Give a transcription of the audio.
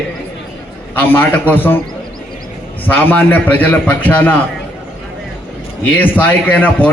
ఆ మాట కోసం సామాన్య ప్రజల పక్షాన ఏ స్థాయికైనా.